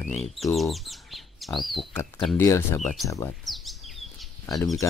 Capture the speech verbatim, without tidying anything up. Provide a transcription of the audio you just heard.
Itu alpukat kendil sahabat-sahabat. Nah, demikian.